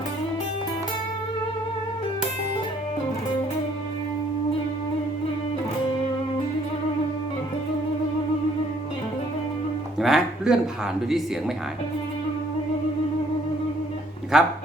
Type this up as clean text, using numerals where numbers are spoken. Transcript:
เห็นไหมเลื่อนผ่านโดยที่เสียงไม่หาย นะครับ